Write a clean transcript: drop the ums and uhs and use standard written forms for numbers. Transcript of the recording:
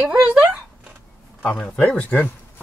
Flavor is that? I mean, the flavor's good.